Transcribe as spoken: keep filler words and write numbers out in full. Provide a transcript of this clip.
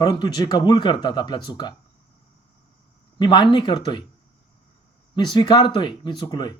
परंतु जे कबूल करतात आपल्या चुका, मी मान्य करतोय, मी स्वीकारतोय, मी चुकलोय.